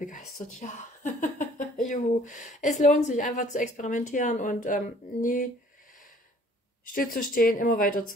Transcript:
Begeistert, ja. Juhu. Es lohnt sich einfach zu experimentieren und nie stillzustehen, immer weiter zu.